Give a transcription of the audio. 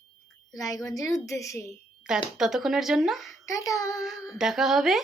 রায়গঞ্জের উদ্দেশ্যে। ততক্ষণের জন্য টাটা। দেখা হবে।